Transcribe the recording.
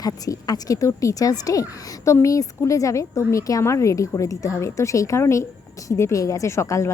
খাচ্ছি। আজকে তো টিচার্স ডে, তো মেয়ে স্কুলে যাবে, তো মেয়েকে আমার রেডি করে দিতে হবে, তো সেই কারণেই খিদে পেয়ে গেছে সকালবেলা।